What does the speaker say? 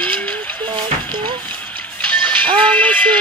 Aa, nasıl?